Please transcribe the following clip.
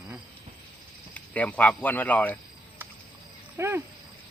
เตรียมความอ้วนไว้รอเลย